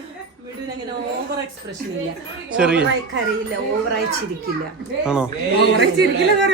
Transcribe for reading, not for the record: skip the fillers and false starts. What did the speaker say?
മിടുവിനങ്ങനെ over expression ഇല്ല. ചെറിയ. ഓവറായി കരയില്ല, ഓവറായി ചിരിക്കില്ല. ആണോ? ഓവറായി ചിരിക്കില്ല.